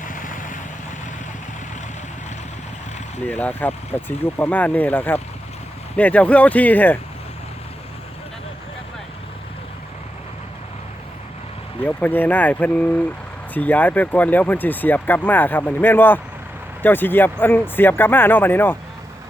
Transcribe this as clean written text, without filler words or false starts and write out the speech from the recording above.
นี่ล่ะครับก็สิอยู่ประมาณนี้ล่ะครับ เนี่ยเจ้าคือเอาทีแท้ เดี๋ยวพ่อใหญ่นายเพิ่นสิย้ายไปก่อนแล้วเพิ่นสิเสียบกลับมาครับบัดนี้แม่นบ่ เจ้าสิเหยียบอันเสียบกลับมาเนาะบัดนี้เนาะ